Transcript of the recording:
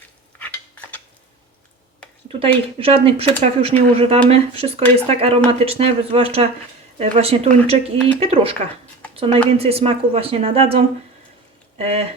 Tutaj żadnych przypraw już nie używamy. Wszystko jest tak aromatyczne, zwłaszcza właśnie tuńczyk i pietruszka, co najwięcej smaku właśnie nadadzą.